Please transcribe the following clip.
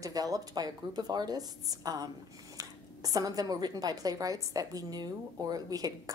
Developed by a group of artists. Some of them were written by playwrights that we knew or we had